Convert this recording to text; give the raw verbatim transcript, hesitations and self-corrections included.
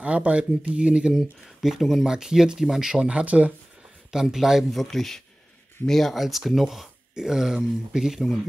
Arbeiten, diejenigen Begegnungen markiert, die man schon hatte. Dann bleiben wirklich mehr als genug ähm, Begegnungen.